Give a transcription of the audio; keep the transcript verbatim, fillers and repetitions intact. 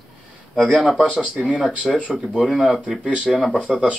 Δηλαδή, ανά πάσα στιγμή να ξέρεις ότι μπορεί να τρυπήσει ένα από αυτά τα.